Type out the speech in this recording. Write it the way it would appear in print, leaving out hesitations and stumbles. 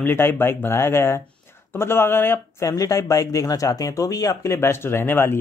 Family type bike बनाया गया है। तो मतलब अगर आप family type bike देखना चाहते हैं तो भी ये आपके लिए बेस्ट रहने वाली है।